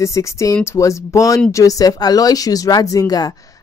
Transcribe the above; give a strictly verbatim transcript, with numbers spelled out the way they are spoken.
The Sixteenth was born Joseph Aloisius Ratzinger.